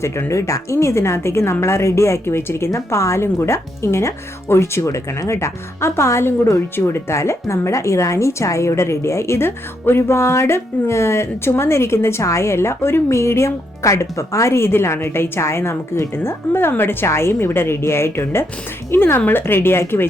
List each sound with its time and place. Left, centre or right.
0.3 s speech: left